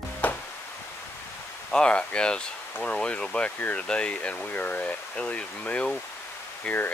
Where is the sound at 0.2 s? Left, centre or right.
Left.